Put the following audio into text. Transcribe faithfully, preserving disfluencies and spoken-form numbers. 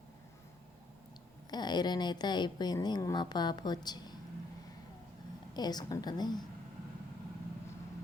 Iron అయితే అయిపోయింది. ఇంక మా పాప వచ్చి వేసుకుంటుంది.